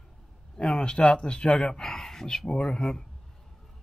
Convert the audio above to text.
And I'm going to start this jug up, this water up.